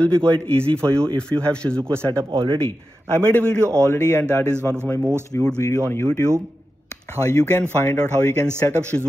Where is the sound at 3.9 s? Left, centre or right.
Left.